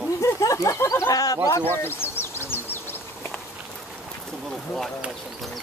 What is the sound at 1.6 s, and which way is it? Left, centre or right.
Insect, left.